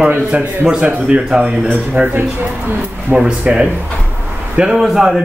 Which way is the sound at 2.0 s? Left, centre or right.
Right.